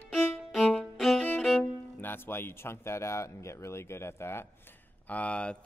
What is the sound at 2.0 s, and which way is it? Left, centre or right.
Speech, left.